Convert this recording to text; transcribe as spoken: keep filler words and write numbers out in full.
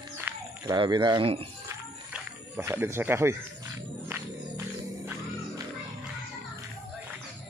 Grabe na ang basa dito sa kahoy.